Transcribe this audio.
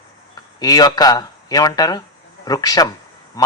ఈ యొక్క ఏమంటారు వృక్షం.